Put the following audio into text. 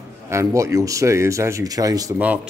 And what you'll see is as you change the mark